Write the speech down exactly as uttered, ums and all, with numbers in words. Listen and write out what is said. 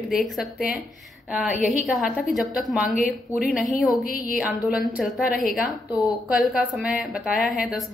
देख सकते हैं। यही कहा था कि जब तक मांगे पूरी नहीं होगी ये आंदोलन चलता रहेगा। तो कल का समय बताया है दस।